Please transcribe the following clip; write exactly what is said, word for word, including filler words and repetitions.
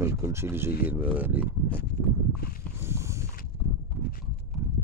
كل شيء اللي جاي الموالي.